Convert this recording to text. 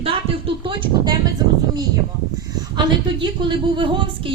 Дати в ту точку, де ми зрозуміємо. Але тоді, коли був Виговський,